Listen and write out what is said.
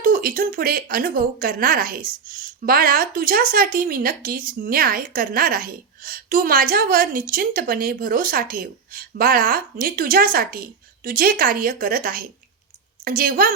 तू इथून पुढे अनुभव करणार आहेस. बाळा, तुझ्यासाठी मी नक्कीच न्याय करणार आहे. तू माझ्यावर निश्चिंतपणे भरोसा ठेव. बाळा, मी तुझ्यासाठी तुझे कार्य करत आहे. जेव्हा